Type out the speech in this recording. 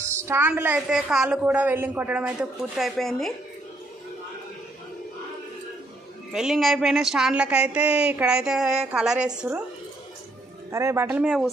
స్టాండ్లు అయితే కాళ్ళు కూడా వెల్డింగ్ కొట్టడం అయితే పూర్తి అయిపోయింది. వెల్డింగ్ అయిపోయిన స్టాండ్లకు అయితే ఇక్కడైతే కలర్ వేస్తారు. అరే బట్టల మీద.